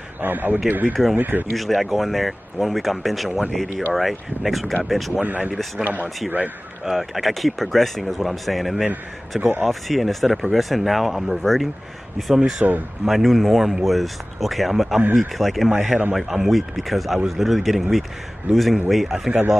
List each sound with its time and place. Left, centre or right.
0.2 s speech: right
1.5 s speech: centre
5.2 s speech: right
6.0 s speech: centre
12.6 s speech: centre
13.0 s speech: centre